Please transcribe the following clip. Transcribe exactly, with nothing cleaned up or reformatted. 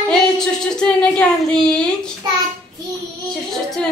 Evet, Çuf Çuf Tren'e geldik. Çuf Çuf Tren.